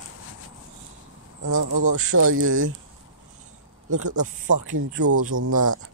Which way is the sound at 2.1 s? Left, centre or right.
Right.